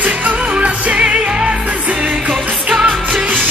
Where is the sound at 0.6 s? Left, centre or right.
Right.